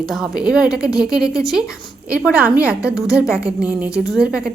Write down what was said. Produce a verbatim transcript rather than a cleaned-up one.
হবে। এবার এটাকে ঢেকে রেখেছি। এরপরে আমি একটা দুধের প্যাকেট নিয়ে নিয়েছি। দুধের প্যাকেট।